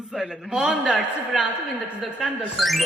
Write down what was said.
Söyledim. 14.06.1999.